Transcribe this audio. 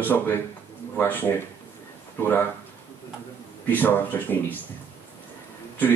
Osoby właśnie, która pisała wcześniej listy. Czyli